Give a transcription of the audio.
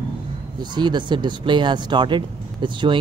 You see the display has started. It's showing.